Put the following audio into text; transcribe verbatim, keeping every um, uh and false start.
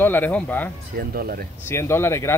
Dólares, hombre. cien dólares. cien dólares, gracias.